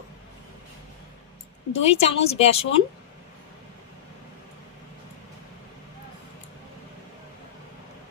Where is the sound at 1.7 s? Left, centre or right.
Centre.